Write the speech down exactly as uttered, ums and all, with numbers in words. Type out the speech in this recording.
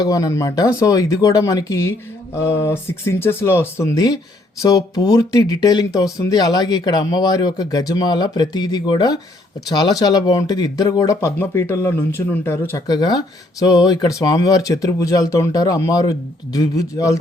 భగవాన్ అనమాట. సో ఇది కూడా మనకి సిక్స్ ఇంచెస్లో వస్తుంది. సో పూర్తి డీటెయిలింగ్తో వస్తుంది. అలాగే ఇక్కడ అమ్మవారి యొక్క గజమాల ప్రతిదీ కూడా చాలా చాలా బాగుంటుంది. ఇద్దరు కూడా పద్మపీఠంలో నుంచుని ఉంటారు చక్కగా. సో ఇక్కడ స్వామివారి చతుర్భుజాలతో ఉంటారు, అమ్మవారు ద్విభుజాలతో.